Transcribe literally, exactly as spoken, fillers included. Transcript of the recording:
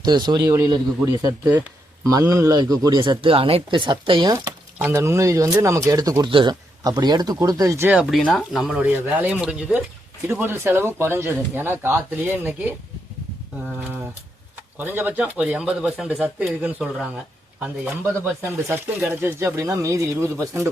சூரிய ஒளியில் இருக்கக்கூடிய சத்து, மண்ணில் இருக்கக்கூடிய சத்து, அனைத்து சத்தையும் அந்த நுண்ணுயிர் வந்து நமக்கு எடுத்து கொடுத்துரும். அப்படி எடுத்து கொடுத்துருச்சு அப்படின்னா நம்மளுடைய வேலையும் முடிஞ்சுது, இடுபொருள் செலவும் குறைஞ்சது. ஏன்னா காற்றுலேயே இன்னைக்கு ஆஹ், குறைஞ்சபட்சம் ஒரு எண்பது பர்சன்ட் சத்து இருக்குன்னு சொல்கிறாங்க. அந்த எண்பது பர்சன்ட் சத்தும் கிடைச்சிருச்சு அப்படின்னா மீதி இருபது பர்சன்ட்.